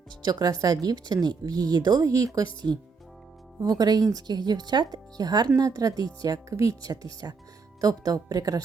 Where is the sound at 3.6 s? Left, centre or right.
Right.